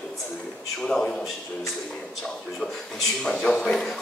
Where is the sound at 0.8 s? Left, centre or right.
Centre.